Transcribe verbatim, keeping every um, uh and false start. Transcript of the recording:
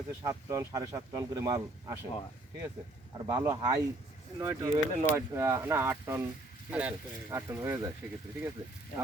সাত টন সাড়ে সাত টন করে মাল আসে, ঠিক আছে। আর ভালো হাই নয় টন হলে নয় না আট টন, ঠিক আছে, আট টন হয়ে যায় সেক্ষেত্রে, ঠিক আছে।